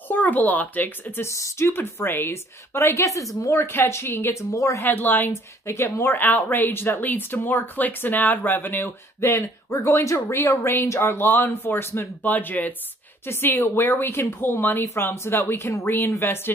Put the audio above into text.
Horrible optics. It's a stupid phrase, but I guess it's more catchy and gets more headlines that get more outrage that leads to more clicks and ad revenue than we're going to rearrange our law enforcement budgets to see where we can pull money from so that we can reinvest it.